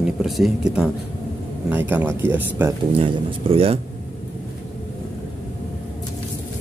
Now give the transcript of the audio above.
Ini bersih, kita naikkan lagi es batunya ya Mas Bro ya.